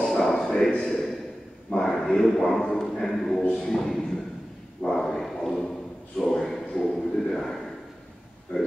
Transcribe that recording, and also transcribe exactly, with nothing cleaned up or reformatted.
Vaststaand feit zijn, maar een heel wankel en broos gegeven, waar wij allen zorg voor moeten dragen. Uit.